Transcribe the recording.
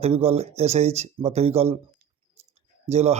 Fevicol SH বা ফেভিকল যেগুলো।